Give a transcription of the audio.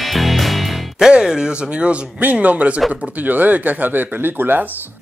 Queridos amigos, mi nombre es Héctor Portillo de Caja de Películas.